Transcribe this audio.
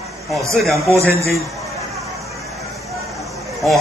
哦，四两拨千斤。哦。